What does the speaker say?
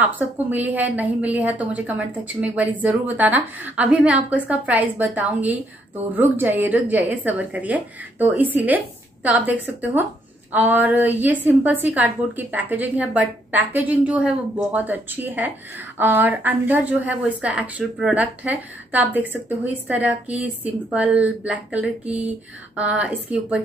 आप सबको मिली है नहीं मिली है तो मुझे कमेंट सेक्शन में एक बार जरूर बताना। अभी मैं आपको इसका प्राइस बताऊंगी, तो रुक जाइए रुक जाइए, सब्र करिए। तो इसीलिए तो आप देख सकते हो। और ये सिंपल सी कार्डबोर्ड की पैकेजिंग है, बट पैकेजिंग जो है वो बहुत अच्छी है। और अंदर जो है वो इसका एक्चुअल प्रोडक्ट है। तो आप देख सकते हो इस तरह की simple black colour की इसके ऊपर।